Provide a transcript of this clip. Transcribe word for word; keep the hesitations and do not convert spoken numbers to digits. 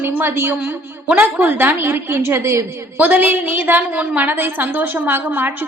நிம்மதியும் உனக்குள் தான் இருக்கின்றது. முதலில் நீதான் உன் மனதை சந்தோஷமாக மாற்றி.